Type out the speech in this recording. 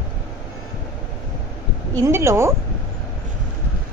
ఇందులో.